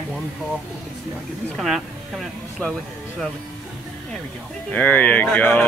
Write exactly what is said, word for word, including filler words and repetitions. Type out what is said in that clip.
One paw. It's coming out, coming out slowly, slowly. There we go. There you go.